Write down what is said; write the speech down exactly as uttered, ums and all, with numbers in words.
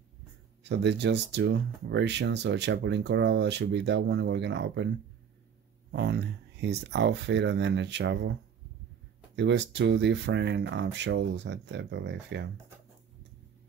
So there's just two versions. So Chapulín Colorado, that should be that one we're gonna open on his outfit, and then the Chavo. It was two different um, shows, I believe, yeah.